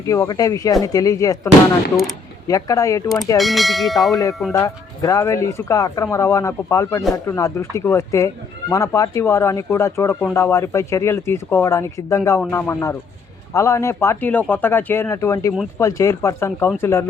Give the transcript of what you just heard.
ఒకటే విషయాన్ని తెలియజేస్తున్నానంటూ ఎక్కడా ఎటువంటి అవినీతికి తావు లేకుండా గ్రావెల్, ఇసుక అక్రమ రవాణాకు పాల్పడినట్లు నా దృష్టికి వస్తే మన పార్టీ వారు అని కూడా చూడకుండా వారిపై చర్యలు తీసుకోవడానికి సిద్ధంగా ఉన్నామన్నారు. అలానే పార్టీలో కొత్తగా చేరినటువంటి మున్సిపల్ చైర్పర్సన్, కౌన్సిలర్లు.